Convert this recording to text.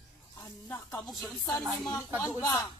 Anak, kamo giunsa ninyo mga kuan ba?